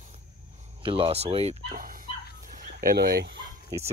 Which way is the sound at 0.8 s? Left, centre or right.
Right.